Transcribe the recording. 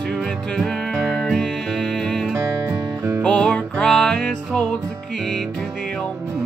To enter in. For Christ holds the key to the only